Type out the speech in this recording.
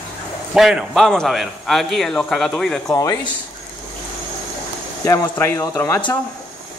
Bueno, vamos a ver. Aquí en los cacatuoides, como veis, ya hemos traído otro macho.